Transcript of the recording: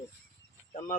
તમા.